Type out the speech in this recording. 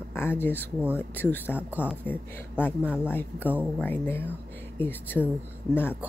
I just want to stop coughing. Like, my life goal right now is to not cough.